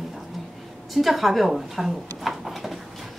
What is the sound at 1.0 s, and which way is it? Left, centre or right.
Speech, centre.